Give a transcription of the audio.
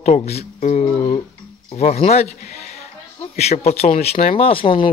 Вогнать, еще подсолнечное масло.